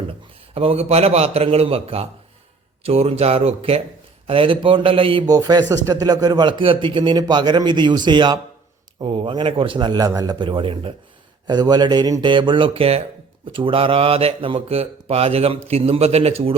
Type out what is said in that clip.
അപ്പോൾ നമുക്ക് പല പാത്രങ്ങളും വെക്കാം, ചോറും ചാറും ഒക്കെ. അതായത് ഇപ്പോൾ ഉണ്ടല്ലോ ഈ ബൊഫേ സിസ്റ്റത്തിലൊക്കെ ഒരു വിളക്ക് കത്തിക്കുന്നതിന് പകരം ഇത് യൂസ് ചെയ്യാം. അങ്ങനെ കുറച്ച് നല്ല നല്ല പരിപാടിയുണ്ട്. അതുപോലെ ഡൈനിങ് ടേബിളിലൊക്കെ ചൂടാറാതെ നമുക്ക് പാചകം തിന്നുമ്പോൾ തന്നെ ചൂട്.